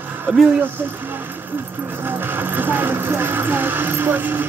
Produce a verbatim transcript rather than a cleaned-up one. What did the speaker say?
Emilio, thank you. I appreciate that. Because I am a